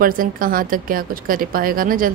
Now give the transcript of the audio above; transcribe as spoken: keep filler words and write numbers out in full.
Person कहाँ तक क्या कुछ कर पाएगा ना जल्दी।